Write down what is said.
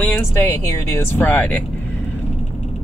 Wednesday, and here it is Friday.